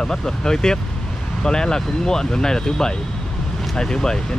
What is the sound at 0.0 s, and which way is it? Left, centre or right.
Speech, centre.